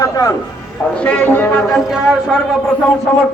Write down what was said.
সেই নির্বাচনকে সর্বপ্রথম সমর্থন।